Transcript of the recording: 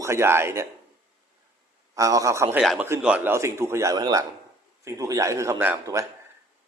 ขยายเนี่ยเอาคำขยายมาขึ้นก่อน แล้วเอาสิ่งถูกขยายไว้ข้างหลัง สิ่งถูกขยายก็คือคำนามถูกไหม